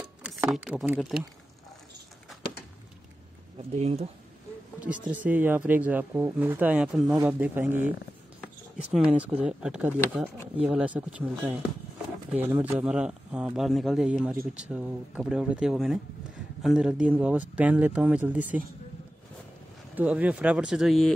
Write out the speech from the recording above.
Seat open करते हैं, आप देखेंगे तो कुछ इस तरह से यहाँ पर एक जो आपको मिलता है, यहाँ पर नॉब आप देख पाएंगे, ये इसमें मैंने इसको जो है अटका दिया था, ये वाला ऐसा कुछ मिलता है। ये हेलमेट जो हमारा बाहर निकाल दिया, ये हमारी कुछ कपड़े वपड़े थे वो मैंने अंदर रख दिए, इनको वापस पहन लेता हूँ मैं जल्दी से। तो अभी मैं फटाफट से जो ये।